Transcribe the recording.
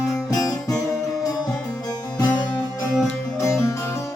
(no speech)